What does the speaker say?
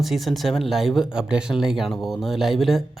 Season 7 live അപ്ഡേഷനിലേക്കാണ് പോകുന്നത്. ലൈവിൽ